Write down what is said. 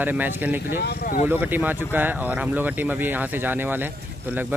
Match खेलने के लिए। तो वो लोग का टीम आ चुका है और हम लोग का टीम अभी यहाँ से जाने वाले हैं। तो लगभग।